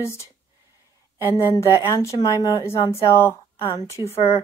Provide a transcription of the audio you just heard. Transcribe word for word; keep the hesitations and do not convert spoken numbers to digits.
And then the Aunt Jemima is on sale, um, two for